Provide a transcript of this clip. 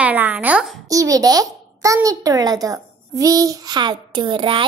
ാണ് ഇവിടെ തന്നിട്ടുള്ളത്. We have to write.